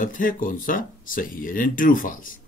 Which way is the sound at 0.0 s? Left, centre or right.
Left.